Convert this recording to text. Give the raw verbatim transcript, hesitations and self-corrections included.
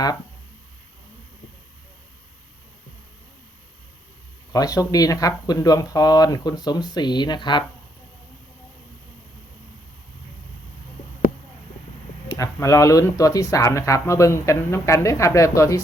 บ ขอให้โชคดีนะครับ คุณดวงพร คุณสมศรีนะครับ อ่ะมารอลุ้นตัวที่สามนะครับ มาเบิ่งกันน้ำกันด้วยครับเดี๋ยวตัวที่